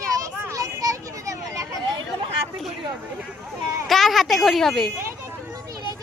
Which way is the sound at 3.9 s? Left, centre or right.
Centre.